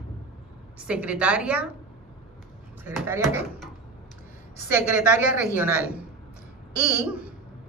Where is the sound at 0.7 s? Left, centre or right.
Centre.